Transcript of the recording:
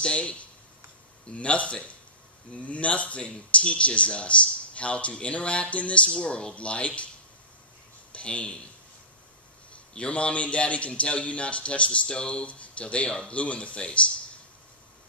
Mistake. Nothing, nothing teaches us how to interact in this world like pain. Your mommy and daddy can tell you not to touch the stove till they are blue in the face.